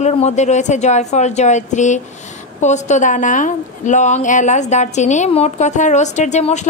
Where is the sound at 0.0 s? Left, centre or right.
Left.